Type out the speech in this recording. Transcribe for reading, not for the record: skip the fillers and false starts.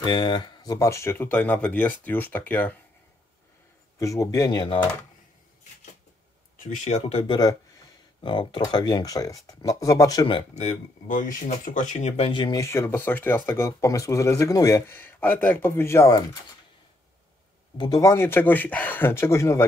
Zobaczcie, tutaj nawet jest już takie wyżłobienie na... Oczywiście ja tutaj biorę, no trochę większe jest. No zobaczymy, bo jeśli na przykład się nie będzie mieścić albo coś, to ja z tego pomysłu zrezygnuję. Ale tak jak powiedziałem, budowanie czegoś nowego.